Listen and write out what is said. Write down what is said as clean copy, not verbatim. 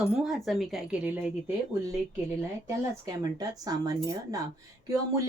समूहाचा मी काय केलेला आहे तिथे उल्लेख केलेला आहे, त्यालाच काय म्हणतात? सामान्य नाम किंवा मूल्य.